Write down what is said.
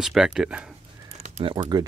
Inspect it, and that we're good.